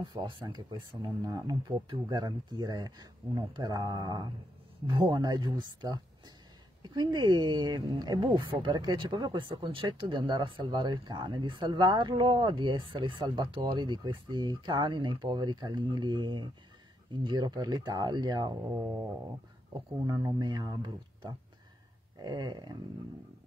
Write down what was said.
Fosse, anche questo non può più garantire un'opera buona e giusta. E quindi è buffo perché c'è proprio questo concetto di andare a salvare il cane, di salvarlo, di essere i salvatori di questi cani nei poveri canili in giro per l'Italia o con una nomea brutta. E,